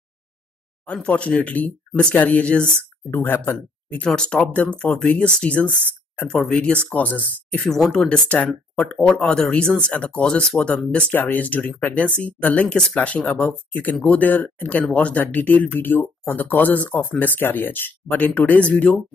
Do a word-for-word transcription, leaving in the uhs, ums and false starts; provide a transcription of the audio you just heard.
Unfortunately, miscarriages do happen. We cannot stop them for various reasons and for various causes. If you want to understand what all are the reasons and the causes for the miscarriage during pregnancy, the link is flashing above. You can go there and can watch that detailed video on the causes of miscarriage. But in today's video,